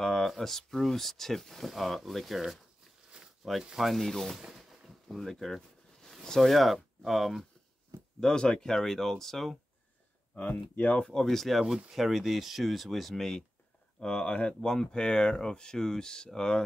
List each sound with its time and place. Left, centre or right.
0.4 s speech: centre
3.2 s a sound: centre
3.8 s speech: centre
4.6 s a sound: centre
5.1 s speech: centre
8.2 s speech: centre
10.5 s speech: left
11.0 s speech: centre
11.2 s speech: centre
11.6 s speech: centre
13.9 s speech: left